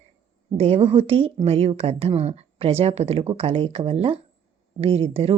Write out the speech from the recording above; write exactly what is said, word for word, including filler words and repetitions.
దేవహూతి మరియు కర్దమ ప్రజాపతులకు కలయిక వల్ల వీరిద్దరూ.